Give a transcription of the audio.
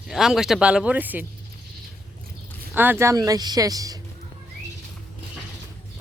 আম গাছটা ভালো পড়েছে, আর জাম নাই, শেষ।